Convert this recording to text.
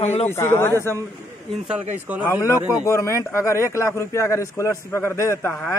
इसी की वजह से हम इन साल का स्कॉलरशिप हम लोग को गवर्नमेंट अगर 1 लाख रुपया अगर स्कॉलरशिप अगर दे देता है।